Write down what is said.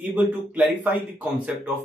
Able to clarify the concept of